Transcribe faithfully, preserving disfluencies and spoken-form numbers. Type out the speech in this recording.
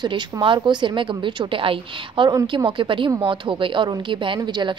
सुरेश कुमार को सिर में गंभीर चोटें आई और उनकी मौके पर ही मौत हो गई और उनकी बहन विजय।